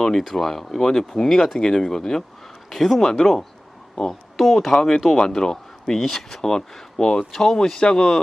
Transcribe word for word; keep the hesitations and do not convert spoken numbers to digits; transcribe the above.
원이 들어와요. 이거 완전 복리 같은 개념이거든요. 계속 만들어. 어, 또 다음에 또 만들어. 이십사만 원. 뭐 처음은 시작은.